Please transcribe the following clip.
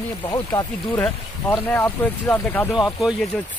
बहुत काफ़ी दूर है। और मैं आपको एक चीज़ और दिखा दूँ आपको, ये जो